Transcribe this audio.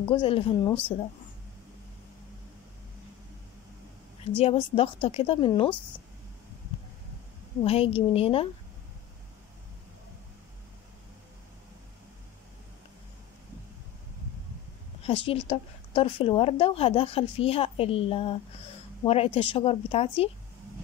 الجزء اللي في النص ده، هديها بس ضغطة كده من النص، وهاجي من هنا هشيل طرف الوردة وهدخل فيها ورقة الشجر بتاعتي.